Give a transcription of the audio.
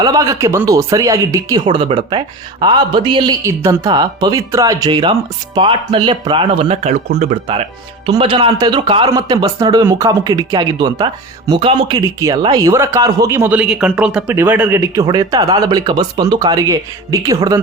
ಬಲಭಾಗಕ್ಕೆ ಬಂದು ಸರಿಯಾಗಿ ಡಿಕ್ಕಿ ಹೊಡೆದು ಬಿಡುತ್ತೆ. ಆ ಬದಿಯಲ್ಲಿ ಇದ್ದಂಥ ಪವಿತ್ರ ಜೈರಾಮ್ ಸ್ಪಾಟ್ನಲ್ಲೇ ಪ್ರಾಣವನ್ನ ಕಳ್ಕೊಂಡು ಬಿಡ್ತಾರೆ. ತುಂಬಾ ಜನ ಅಂತ ಇದ್ರು ಕಾರು ಮತ್ತೆ ಬಸ್ ನಡುವೆ ಮುಖಾಮುಖಿ ಡಿಕ್ಕಿ ಆಗಿದ್ದು ಅಂತ. ಮುಖಾಮುಖಿ ಡಿಕ್ಕಿ ಅಲ್ಲ, ಇವರ ಕಾರ್ ಹೋಗಿ ಮೊದಲಿಗೆ ಕಂಟ್ರೋಲ್ ತಪ್ಪಿ ಡಿವೈಡರ್ಗೆ ಡಿಕ್ಕಿ ಹೊಡೆಯುತ್ತೆ. ಅದಾದ ಬಳಿಕ ಬಸ್ ಬಂದು ಕಾರಿಗೆ ಡಿಕ್ಕಿ ಹೊಡೆದಂತ.